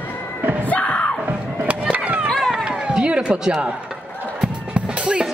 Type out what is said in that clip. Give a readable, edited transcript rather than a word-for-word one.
Beautiful job. Please.